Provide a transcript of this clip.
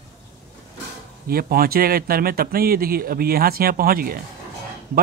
ये पहुँचेगा इतना में तब ना, ये देखिए अभी यहाँ से यहाँ पहुँच गया है।